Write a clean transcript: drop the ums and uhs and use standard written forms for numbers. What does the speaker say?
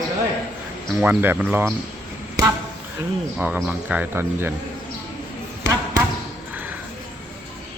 กลางวันแดดมันร้อน ออกกำลังกายตอนเย็น